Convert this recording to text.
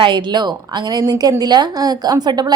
തൈരിലോ അങ്ങനെ നിങ്ങൾക്ക് എന്തിലാണ് കംഫർട്ടബിൾ.